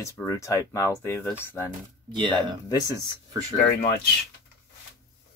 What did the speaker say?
Baru type Miles Davis than this is for sure very much.